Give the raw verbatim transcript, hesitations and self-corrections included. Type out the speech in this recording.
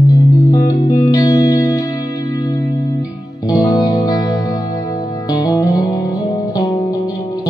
(no speech)